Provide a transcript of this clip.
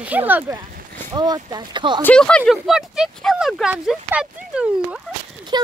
Kilogram. Oh, what's that called? 242 kilograms. Is that